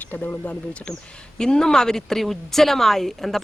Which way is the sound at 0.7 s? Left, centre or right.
Centre.